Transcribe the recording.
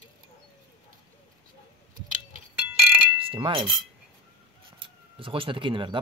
Снимаем. Захочеш на такий, наверное, да?